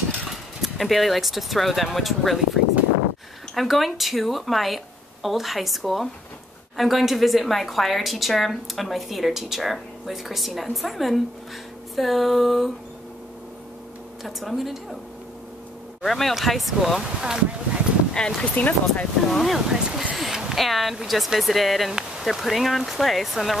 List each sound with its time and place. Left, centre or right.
0.3 s a woman's voice: centre
14.2 s a woman's voice: centre
16.1 s a woman's voice: centre
17.2 s speech: centre
18.1 s speech: centre
19.3 s a woman's voice: centre
19.8 s a sound: centre
20.2 s speech: centre